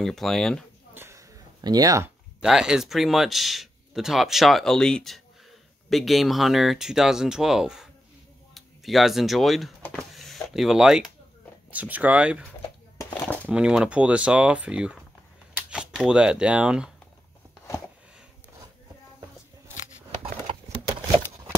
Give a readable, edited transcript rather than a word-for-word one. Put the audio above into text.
You're playing. And yeah, that is pretty much the Top Shot Elite Big Game Hunter 2012. If you guys enjoyed, leave a like, subscribe, and when you want to pull this off, you just pull that down.